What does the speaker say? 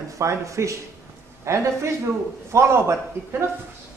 And find the fish. And the fish will follow, but it cannot.